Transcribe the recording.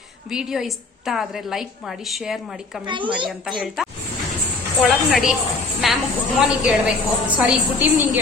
Video ಇಷ್ಟ ಆದರೆ like ಮಾಡಿ, ಶೇರ್ ಮಾಡಿ, ಕಮೆಂಟ್ ಮಾಡಿ ಅಂತ ಹೇಳ್ತಾ ಒಳಗೆ ನಡಿ. Ma'am good morning ಹೇಳ್ಬೇಕು, ಸಾರಿ, ಗುಡ್ ಈವ್ನಿಂಗ್.